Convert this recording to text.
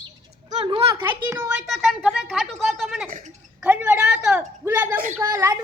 તો નો ખાતી નો હોય તો તને ખબર, ખાટું ખાવ તો મને ખંજવાળ આવે તો ગુલાબ જાંબુ ખાવા, લાડુ.